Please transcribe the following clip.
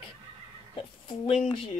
It flings you.